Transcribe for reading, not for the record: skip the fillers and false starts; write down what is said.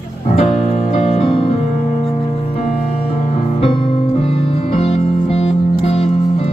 (no speech)